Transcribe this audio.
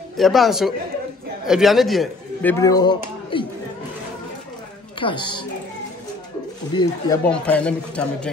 Yɛba nso, aduane deɛ bebree wɔ hɔ. Ei, cash. Obi yɛbɔ mpaeɛ na mekuta me drink.